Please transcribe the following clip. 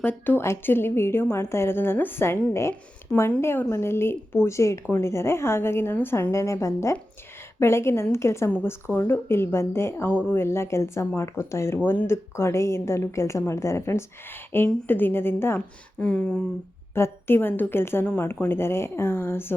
ಇವತ್ತು actually video ಮಾಡ್ತಾ ಇರೋದು ನಾನು ಸಂಡೇ. ಮಂಡೇ ಅವ್ರ ಮನೇಲಿ ಪೂಜೆ ಇಟ್ಕೊಂಡಿದ್ದಾರೆ, ಹಾಗಾಗಿ ನಾನು ಸಂಡೇನೇ ಬಂದೆ. ಬೆಳಗ್ಗೆ ನನ್ನ ಕೆಲಸ ಮುಗಿಸ್ಕೊಂಡು ಇಲ್ಲಿ ಬಂದೆ. ಅವರು ಎಲ್ಲ ಕೆಲಸ ಮಾಡ್ಕೋತಾಯಿದ್ರು, ಒಂದು ಕಡೆಯಿಂದಲೂ ಕೆಲಸ ಮಾಡ್ತಾರೆ ಫ್ರೆಂಡ್ಸ್. 8 ದಿನದಿಂದ ಪ್ರತಿಯೊಂದು ಕೆಲಸನೂ ಮಾಡ್ಕೊಂಡಿದ್ದಾರೆ. ಸೊ.